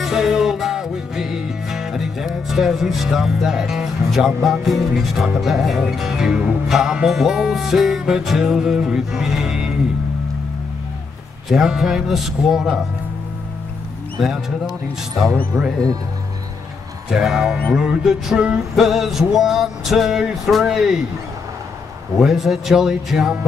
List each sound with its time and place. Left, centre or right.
0.0 s music: centre
11.4 s music: centre
15.2 s speech: centre
17.1 s music: centre
22.2 s music: centre